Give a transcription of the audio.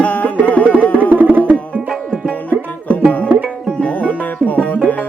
মন কি তোমার মনে পড়ে?